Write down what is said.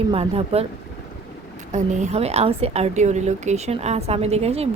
માધાપર. અને હવે આવશે આરટીઓ રિલોકેશન. આ સામે દેખાય છે.